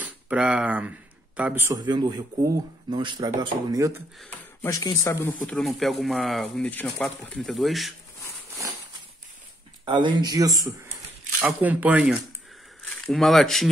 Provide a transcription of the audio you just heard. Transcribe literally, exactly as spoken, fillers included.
Pra tá absorvendo o recuo, não estragar a sua luneta. Mas quem sabe no futuro eu não pego uma lunetinha quatro por trinta e dois. Além disso, acompanha uma latinha.